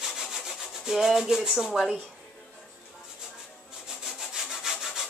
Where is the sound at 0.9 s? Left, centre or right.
Centre.